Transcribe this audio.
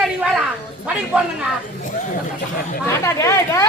நீ வாடா, கடைக்கு போடணுங்க. ஏண்டா டேய் டேய்.